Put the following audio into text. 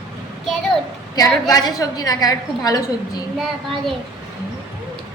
Carrot. Carrot বাজে সবজি না, ক্যারট খুব ভালো সবজি। না, বাজে।